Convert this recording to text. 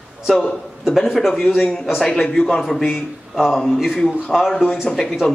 So the benefit of using a site like VueConf would be if you are doing some technical